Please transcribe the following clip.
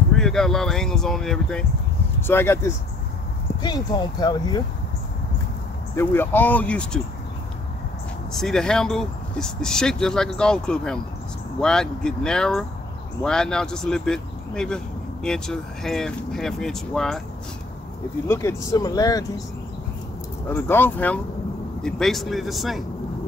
Real got a lot of angles on it and everything. So I got this ping pong paddle here that we are all used to. See the handle? It's shaped just like a golf club handle. It's wide and get narrower, widen out just a little bit, maybe an inch or half inch wide. If you look at the similarities of the golf handle, they're basically the same.